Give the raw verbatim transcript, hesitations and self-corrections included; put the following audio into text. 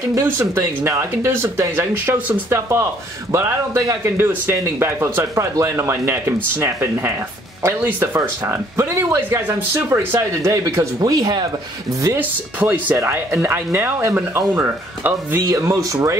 Can do some things now. I can do some things. I can show some stuff off, but I don't think I can do a standing backflip, so I'd probably land on my neck and snap it in half. At least the first time. But anyways, guys, I'm super excited today because we have this playset. I, and I now am an owner of the most rare